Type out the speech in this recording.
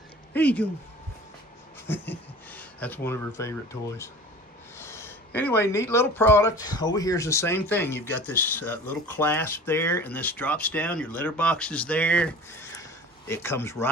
Here you go. That's one of her favorite toys. Anyway, neat little product. Over here's the same thing. You've got this little clasp there, and this drops down. Your litter box is there. It comes right.